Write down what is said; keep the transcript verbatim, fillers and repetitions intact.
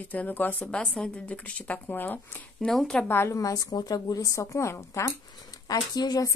Eu gosto bastante de crochetar com ela. Não trabalho mais com outra agulha, só com ela, tá? Aqui eu já